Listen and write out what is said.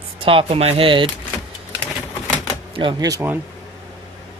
Top of my head. Oh, here's one.